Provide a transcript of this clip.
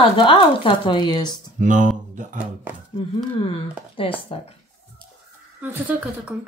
Do auta to jest. No, do auta. Mhm, to jest tak. No to tylko taką.